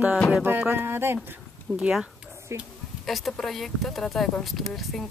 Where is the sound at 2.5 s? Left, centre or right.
Right.